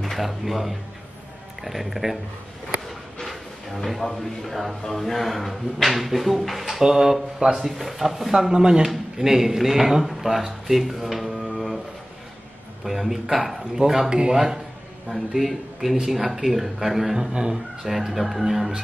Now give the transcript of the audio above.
Mantap nih, keren keren. Jangan lupa beli kabelnya. Itu plastik apa Kang namanya? Ini plastik apa ya, mika buat nanti finishing akhir karena saya tidak punya mesin.